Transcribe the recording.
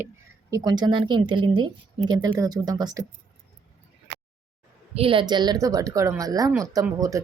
ఈ కొంచెం దానికి ఇంత వెళ్ళింది, ఇంకెంత వెళ్తుందో చూద్దాం ఫస్ట్. ఇలా జల్లెడతో పట్టుకోవడం వల్ల మొత్తం పోతుంది.